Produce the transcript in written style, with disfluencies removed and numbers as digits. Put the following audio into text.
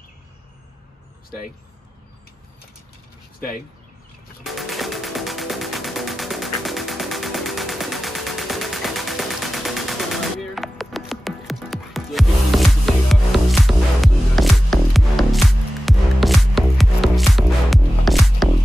Stay. Stay. This corner right here. Good 15 minutes a day, y'all. So you guys look.